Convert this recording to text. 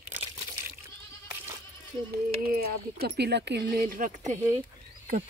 चलिए, अभी कपिला के लिए रखते हैं।